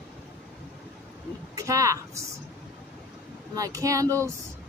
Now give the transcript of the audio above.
Calves. My candles.